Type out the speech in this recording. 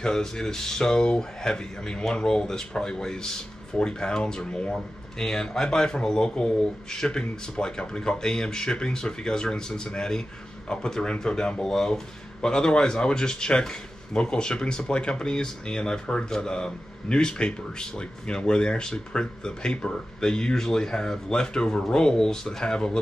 Because it is so heavy. I mean, one roll of this probably weighs 40 pounds or more. And I buy from a local shipping supply company called AM Shipping. So if you guys are in Cincinnati, I'll put their info down below. But otherwise, I would just check local shipping supply companies. And I've heard that newspapers, like, you know, where they actually print the paper, they usually have leftover rolls that have a little